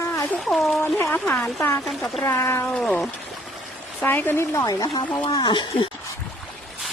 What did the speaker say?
ทุกคนให้อาหารปลากันกับเรา ไซส์ก็นิดหน่อยนะคะ เพราะว่า